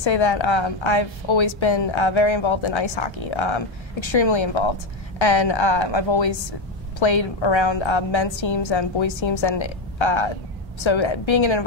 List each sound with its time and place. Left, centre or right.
0.0 s a woman's voice: left